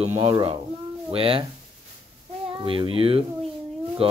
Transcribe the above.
Tomorrow, where will you go?